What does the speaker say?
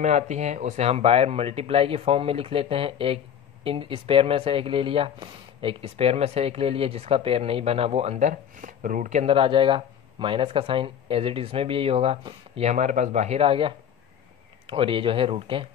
में आती है उसे हम बाहर मल्टीप्लाई की फॉर्म में लिख लेते हैं। एक इन इस पेयर में से एक ले लिया, एक इस पेयर में से एक ले लिया, जिसका पेयर नहीं बना वो अंदर रूट के अंदर आ जाएगा। माइनस का sign as it is में भी यही होगा। ये हमारे पास बाहर आ गया और ये जो है रूट के।